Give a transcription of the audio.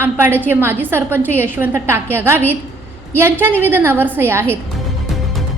आमपाड्याचे माजी सरपंच यशवंत टाक्या गावित यांच्या निवेदनावर सह्या आहेत.